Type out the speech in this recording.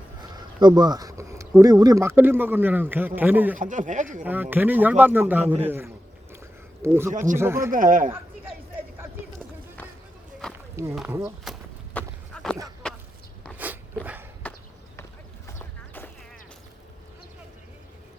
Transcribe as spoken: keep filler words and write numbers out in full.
어, 뭐 우리 우리 막걸리 먹으면은 개- 괜히 한잔 해야지 그럼. 어, 괜히 열받는다 우리 동생 동생. 같이 먹어야 돼. 깍지가 있어야지. 깍지 있으면 줄줄줄 끓으면 되겠구만. 어, 어. 깍지 갖고 와.